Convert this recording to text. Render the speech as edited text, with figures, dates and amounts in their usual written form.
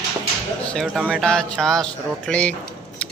સેવ ટમેટા, છાશ, રોટલી.